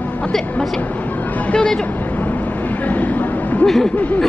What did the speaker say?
어때? 맛이? 표현해줘.